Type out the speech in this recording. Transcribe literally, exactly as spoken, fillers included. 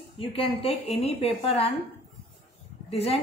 You can take any paper and design.